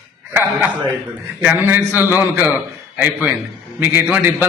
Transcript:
10 minutes లో loan అయిపోయింది. మీకు ఎటువంటి ఇబ్బంది?